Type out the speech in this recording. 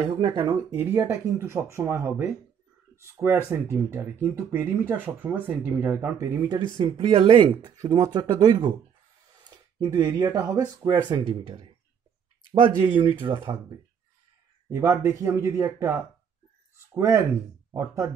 হোক না কেন, এরিয়াটা কিন্তু সবসময় হবে স্কোয়ার সেন্টিমিটারে, কিন্তু পেরিমিটার সবসময় সেন্টিমিটারে, কারণ perimeter is simply a length, শুধুমাত্র একটা দৈর্ঘ্য, কিন্তু এরিয়াটা হবে স্কোয়ার সেন্টিমিটারে বা যে ইউনিটটা থাকবে। এবার দেখি আমি যদি একটা স্কোয়ার নিই, অর্থাৎ।